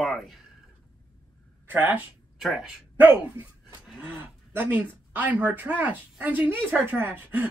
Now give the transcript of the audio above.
Bonnie. Trash? Trash. No! That means I'm her trash, and she needs her trash.